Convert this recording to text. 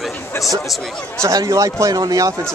This week. So how do you like playing on the offensive